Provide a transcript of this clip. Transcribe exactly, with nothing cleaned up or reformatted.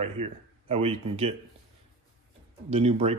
Right here. That way you can get the new brake.